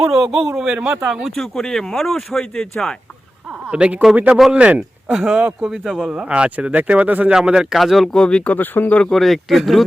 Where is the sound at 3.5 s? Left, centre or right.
Right.